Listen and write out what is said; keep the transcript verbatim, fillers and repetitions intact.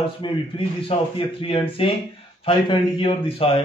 उसमें विपरीत दिशा होती है, थ्री एंड से फाइव एंड की ओर दिशा है।